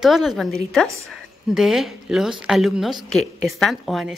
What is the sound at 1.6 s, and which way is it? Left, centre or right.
A woman's voice, centre.